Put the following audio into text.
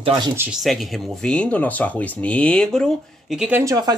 Então a gente segue removendo o nosso arroz negro. E o que que a gente vai fazer?